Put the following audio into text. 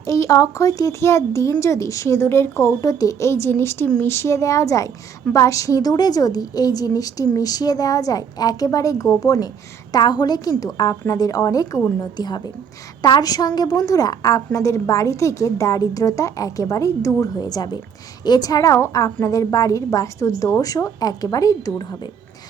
এই অক্ষয় তৃতীয়ার দিন যদি সিঁদুরের কৌটোতে এই জিনিসটি মিশিয়ে দেওয়া যায় বা সিঁদুরে যদি এই জিনিসটি মিশিয়ে দেওয়া যায় একেবারে গোপনে, তাহলে কিন্তু আপনাদের অনেক উন্নতি হবে। তার সঙ্গে বন্ধুরা, আপনাদের বাড়ি থেকে দারিদ্রতা একেবারেই দূর হয়ে যাবে। এছাড়াও আপনাদের বাড়ির বাস্তুদোষও একেবারেই দূর হবে।